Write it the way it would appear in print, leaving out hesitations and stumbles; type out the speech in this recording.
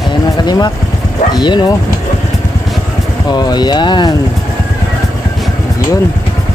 Ayan mga kadimak. Yun oh. Oh, yan. Yun.